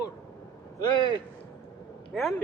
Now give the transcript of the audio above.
এই। নেন।